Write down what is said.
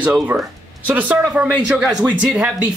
Over. So to start off our main show, guys, we did have the